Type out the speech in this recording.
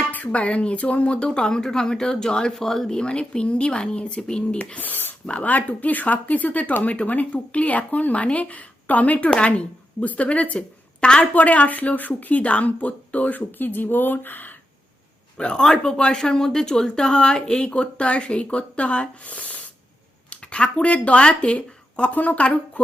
বানিয়েছে, ওর মধ্যেও tomato tomato জল ফল দিয়ে মানে পিন্ডি বানিয়েছে, পিন্ডি। বাবা, টুকলি সব কিছুতে টমেটো, মানে টুকলি এখন মানে টমেটো রানী, বুঝতে পেরেছে? তারপরে আসলো সুখী দাম্পত্য, সুখী জীবন, অল্প পয়সার মধ্যে চলতে হয়, এই করতে হয়, সেই করতে হয়। ঠাকুরের দয়াতে কখনো কারোর।